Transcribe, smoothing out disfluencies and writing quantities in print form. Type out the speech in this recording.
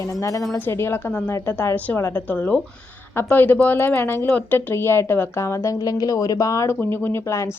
എന്നാലേ നമ്മളെ ചെടികളൊക്കെ നന്നായിട്ട് തഴച്ച് വളരത്തുള്ളൂ. അപ്പോൾ ഇതുപോലെ വേണമെങ്കിൽ ഒറ്റ ട്രീ ആയിട്ട് വെക്കാം, അതല്ലെങ്കിൽ ഒരുപാട് കുഞ്ഞു കുഞ്ഞു പ്ലാന്റ്സ്.